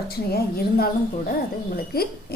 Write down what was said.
பிரச்சனையாக இருந்தாலும் கூட அது உங்களுக்கு